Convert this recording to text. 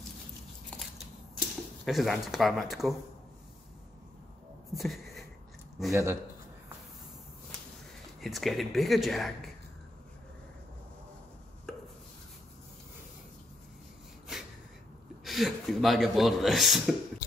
This is anticlimactical. We'll get there. It's getting bigger, Jack. You might get bored of this.